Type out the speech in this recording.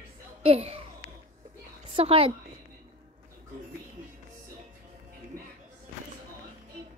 So hard.